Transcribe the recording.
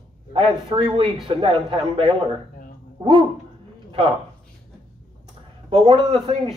I had 3 weeks in downtown Baylor. Woo! Tough. But one of the things